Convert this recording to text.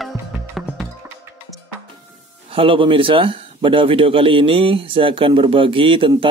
Halo pemirsa, pada video kali ini saya akan berbagi tentang